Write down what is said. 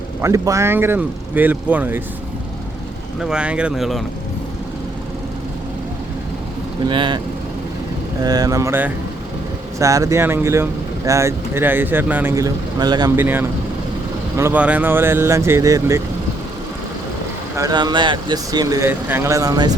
വണ്ടി ഭയങ്കര വലുപ്പമാണ് ഗൈസ്, വണ്ടി ഭയങ്കര നീളമാണ്. പിന്നെ നമ്മുടെ സാരഥിയാണെങ്കിലും രാജേഷേട്ടനാണെങ്കിലും നല്ല കമ്പനിയാണ്. നമ്മൾ പറയുന്ന പോലെ എല്ലാം ചെയ്തു തരുന്നുണ്ട്. അവർ നന്നായി അഡ്ജസ്റ്റ് ചെയ്യുന്നുണ്ട് ഗൈസ്. ഞങ്ങളെ നന്നായി.